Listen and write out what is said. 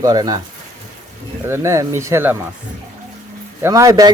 করে না, ওই জন্যে মিশেলা মাছ। এমাই ব্যাগ।